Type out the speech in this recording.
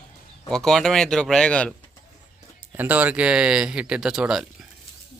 ఒక వంట మీద ఇద్దరు ప్రయోగాలు ఎంతవరకు హిట్ ఇద్దో చూడాలి.